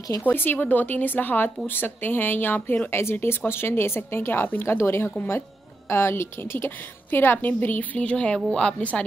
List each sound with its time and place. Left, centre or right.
0.2 s a woman's voice: left; by 9.0 s centre